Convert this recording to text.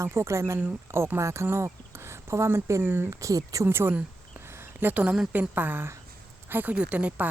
พวกอะไรมันออกมาข้างนอก เพราะว่ามันเป็นเขตชุมชน และตรงนั้นมันเป็นป่า ให้เขาอยู่แต่ในป่า